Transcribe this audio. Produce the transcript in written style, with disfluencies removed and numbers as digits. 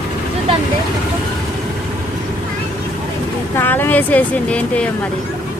చూద్దాం. తాళం వేసేసిండు ఏంటో మరి.